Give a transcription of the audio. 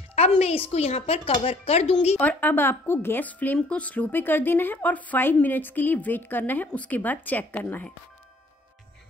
अब मैं इसको यहाँ पर कवर कर दूंगी और अब आपको गैस फ्लेम को स्लो पे कर देना है और 5 मिनट्स के लिए वेट करना है, उसके बाद चेक करना है।